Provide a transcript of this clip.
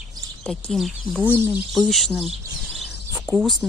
Таким буйным, пышным, вкусным.